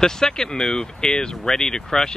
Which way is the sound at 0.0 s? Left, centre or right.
Left.